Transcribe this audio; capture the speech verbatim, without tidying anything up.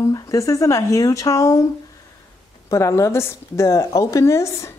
This isn't a huge home, but I love this, the openness.